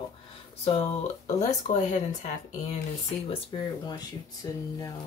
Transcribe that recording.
So let's go ahead and tap in and see what Spirit wants you to know.